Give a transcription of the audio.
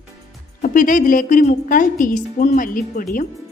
അപ്പോൾ ഇതിലേക്കൊരു 3/4 ടീസ്പൂൺ മല്ലിപ്പൊടിയും